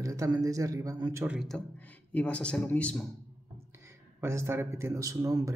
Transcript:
También desde arriba un chorrito y vas a hacer lo mismo. Vas a estar repitiendo su nombre.